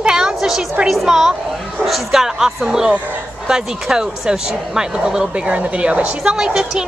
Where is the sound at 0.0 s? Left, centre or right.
Centre.